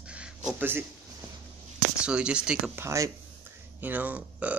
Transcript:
Opposite. So you just take a pipe, you know,